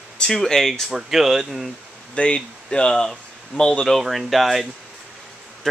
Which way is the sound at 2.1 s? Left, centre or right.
Left.